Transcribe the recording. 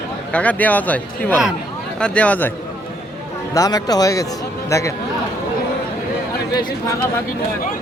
কাকা দেওয়া যায় কি বলেন? আর দেওয়া যায়, দাম একটা হয়ে গেছে দেখেন। বেশি ফাঁকা ফাঁকি নয়।